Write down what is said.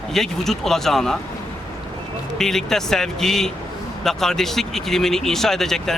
Yek vücut olacağına, birlikte sevgi ve kardeşlik iklimini inşa edeceklerine.